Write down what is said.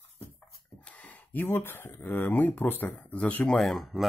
И вот мы просто зажимаем.